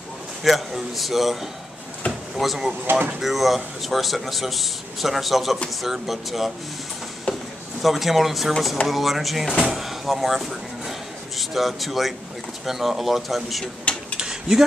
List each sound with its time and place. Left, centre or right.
0.4 s speech: centre
2.9 s speech: right
3.2 s speech: centre
7.3 s a sound: left
7.8 s speech: centre
14.1 s mechanisms: centre